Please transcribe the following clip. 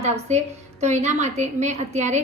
આવશે. તો એના માટે મેં અત્યારે